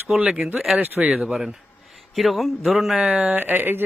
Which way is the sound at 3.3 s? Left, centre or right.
Right.